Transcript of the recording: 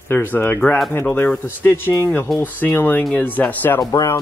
There's a grab handle there with the stitching. The whole ceiling is that saddle brown.